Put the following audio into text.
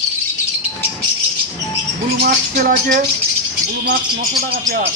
Blue marks sell আছে, blue marks 900 টাকা pair.